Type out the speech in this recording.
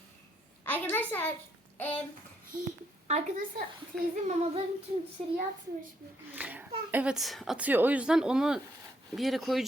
Arkadaşlar teyze mamaların tüm dışarıya atmış. Evet, atıyor. O yüzden onu bir yere koyacağım.